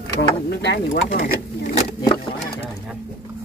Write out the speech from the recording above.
Con nước đá nhiều quá phải không? Vậy.